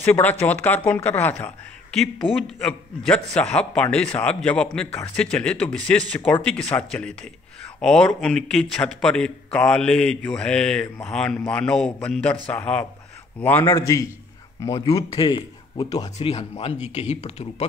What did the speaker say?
सबसे बड़ा चमत्कार कौन कर रहा था कि पूज्य जज साहब पांडे साहब जब अपने घर से चले तो विशेष सिक्योरिटी के साथ चले थे और उनकी छत पर एक काले जो है महान मानव बंदर साहब वानर जी मौजूद थे। वो तो श्री हनुमान जी के ही प्रतिरूपक।